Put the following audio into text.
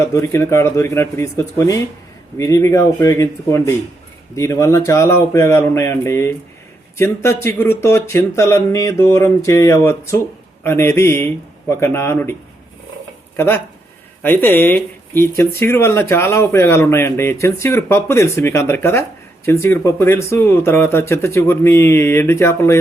దొరికిన కాడ దొరికినట్టు తీసుకొచ్చుకొని విరివిగా ఉపయోగించుకోండి. దీనివలన చాలా ఉపయోగాలు ఉన్నాయండి. చింత చిగురుతో చింతలన్నీ దూరం చేయవచ్చు అనేది ఒక నానుడి కదా. అయితే ఈ చింత చిగురు వలన చాలా ఉపయోగాలు ఉన్నాయండి. చింత చిగురు పప్పు తెలుసు మీకు అందరికి కదా. చింత చిగురు పప్పు తెలుసు. తర్వాత చింత చిగురిని ఎండు చేపల్లో.